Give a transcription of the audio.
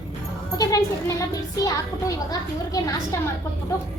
Okay friends, ಇದನ್ನೆಲ್ಲ ಬಿಡಿಸಿ ಹಾಕ್ಬಿಟ್ಟು ಇವಾಗ ಇವ್ರಿಗೆ ನಾಷ್ಟ ಮಾಡಿಕೊಟ್ಬಿಟ್ಟು.